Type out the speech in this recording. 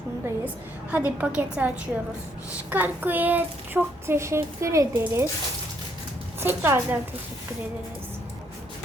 Bundayız. Hadi paketi açıyoruz. Kargoya çok teşekkür ederiz. Tekrardan teşekkür ederiz.